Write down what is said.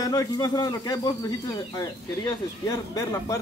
No, aquí más lo que vos, Luisito, querías espiar, ver la parte.